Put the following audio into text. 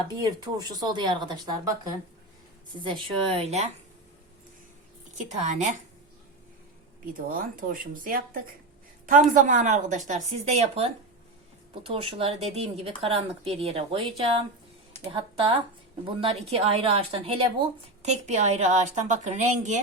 Bir turşusu oluyor arkadaşlar. Bakın size şöyle iki tane bidon turşumuzu yaptık. Tam zamanı arkadaşlar. Siz de yapın. Bu turşuları dediğim gibi karanlık bir yere koyacağım. Ve hatta bunlar iki ayrı ağaçtan. Hele bu tek bir ayrı ağaçtan. Bakın rengi.